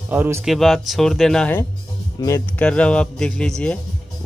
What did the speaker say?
और उसके बाद छोड़ देना है। मैं कर रहा हूँ, आप देख लीजिए।